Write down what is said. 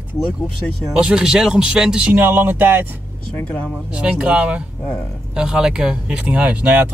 Leuk opzetje. Was weer gezellig om Sven te zien na een lange tijd. Sven Kramer. Ja, Sven Kramer. Ja. En we gaan lekker richting huis. Nou ja,